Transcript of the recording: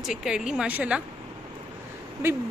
Check कर ली माशाल्लाह भाई।